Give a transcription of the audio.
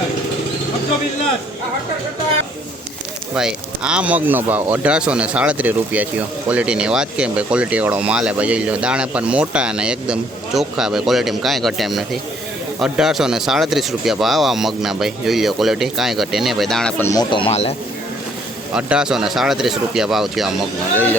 ભાઈ, આ મગનો ભાવ 1837 રૂપિયા થયો. ક્વોલિટીની વાત કરીએ ભાઈ, ક્વોલિટીવાળો માલ હે ભાઈ, જોઈ લો. દાણા પણ મોટા અને એકદમ ચોખ્ખા ભાઈ, ક્વોલિટીમાં કાંઈ ઘટે એમ નથી. 1837 રૂપિયા ભાવ આ મગના ભાઈ, જોઈ લો ક્વોલિટી, કાંઈ ઘટે નહીં ભાઈ. દાણા પણ મોટો માલ હે. 1837 રૂપિયા ભાવ થયો આ મગનો, જોઈ લો.